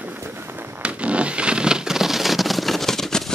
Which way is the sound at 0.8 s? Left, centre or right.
Right.